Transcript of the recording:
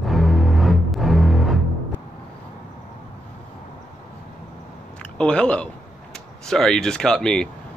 Oh, hello. Sorry, you just caught me.